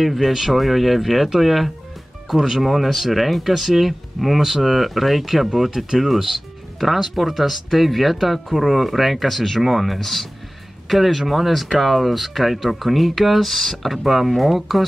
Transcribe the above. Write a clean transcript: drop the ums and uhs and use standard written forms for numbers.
Viešojoje vietoje, kur žmonės renkasi, mums reikia būti tylus. Transportas tai vieta, kur renkasi žmonės. Keli žmonės gal skaito knygas arba moko.